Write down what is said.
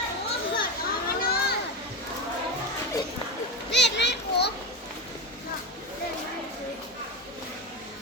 เล่นไม่ครบ